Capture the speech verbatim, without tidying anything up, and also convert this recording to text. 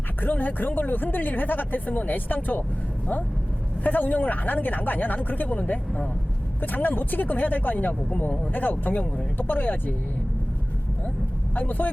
아, 그런 회- 그런 걸로 흔들릴 회사 같았으면 애시당초 어? 회사 운영을 안 하는 게 나은 거 아니야? 나는 그렇게 보는데. 어. 그 장난 못 치게끔 해야 될 거 아니냐고. 그 뭐 회사 경영을 똑바로 해야지. 어? 아니 뭐 소액.